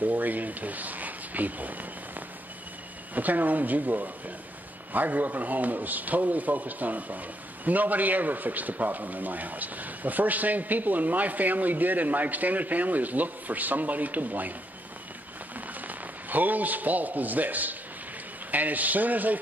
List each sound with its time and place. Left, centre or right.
0.0 s a man's voice: right
15.5 s a man's voice: right